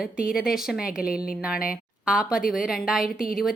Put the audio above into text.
തീരദേശ മേഖലയിൽ നിന്നാണ്. ആ പതിവ് 2020.